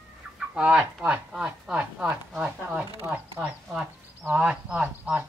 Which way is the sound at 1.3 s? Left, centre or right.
Centre.